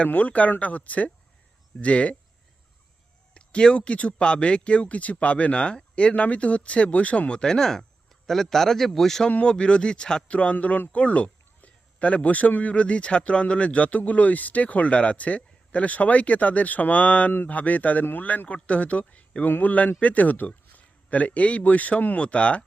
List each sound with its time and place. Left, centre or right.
0.0 s a man's voice: left
3.3 s a man's voice: centre
9.3 s a man's voice: left